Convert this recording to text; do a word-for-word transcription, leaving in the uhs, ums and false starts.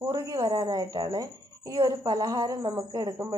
കുറുകി വരാനായിട്ടാണ്. ഈ ഒരു പലഹാരം നമുക്ക് എടുക്കുമ്പോൾ.